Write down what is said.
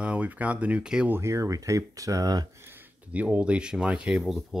We've got the new cable here. We taped to the old HDMI cable to pull